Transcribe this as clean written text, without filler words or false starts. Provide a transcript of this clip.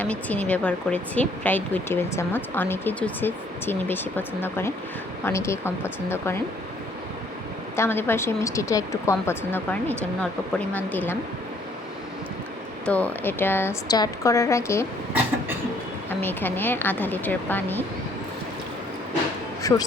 আমি চিনি ব্যবহার করেছি প্রায় 2 টেবিল চামচ। অনেকে জুসে চিনি বেশি পছন্দ করেন, অনেকেই কম পছন্দ করেন। তা আমাদের পাশে মিষ্টিটা একটু কম পছন্দ করেন, এই জন্য অল্প পরিমাণ দিলাম। তো এটা স্টার্ট করার আগে আমি এখানে আধা লিটার পানি।